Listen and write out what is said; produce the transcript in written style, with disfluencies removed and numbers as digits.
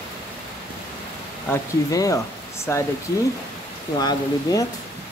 Aqui vem, ó, sai daqui com água ali dentro.